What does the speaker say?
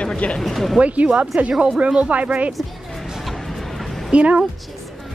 Wake you up because your whole room will vibrate. You know?